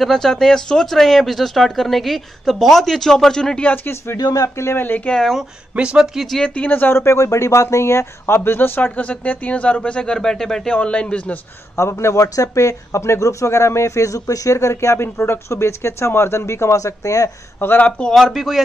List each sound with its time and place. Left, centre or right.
0.0 s speech: centre
3.6 s speech: left
4.2 s speech: left
4.6 s speech: left
4.8 s speech: left
5.1 s speech: centre
5.8 s speech: centre
6.4 s speech: centre
11.7 s speech: left
17.6 s speech: left
18.1 s speech: centre